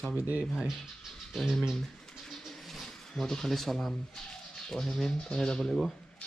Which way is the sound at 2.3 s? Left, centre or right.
Centre.